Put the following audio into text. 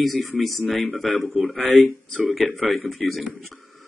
Easy for me to name a variable called A, so it would get very confusing.